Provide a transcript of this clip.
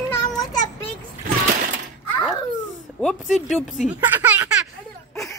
Not with a big star. Oh. Whoopsie doopsie.